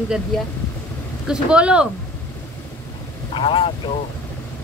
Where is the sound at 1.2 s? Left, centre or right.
Centre.